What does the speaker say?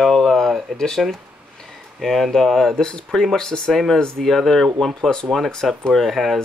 Edition. And this is pretty much the same as the other OnePlus One, except for it has